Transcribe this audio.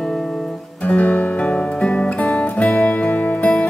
(no speech)